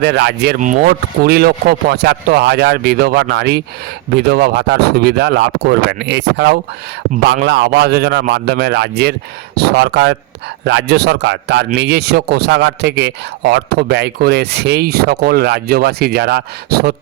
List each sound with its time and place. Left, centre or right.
0.0 s speech: right